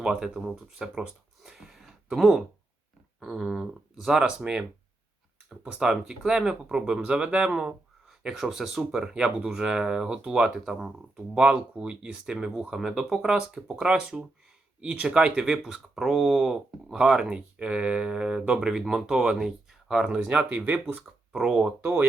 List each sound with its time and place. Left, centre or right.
0.0 s speech: centre
1.5 s a sound: centre
3.2 s speech: centre
4.4 s speech: centre
5.8 s speech: centre
7.5 s speech: centre
20.1 s speech: right
21.3 s speech: centre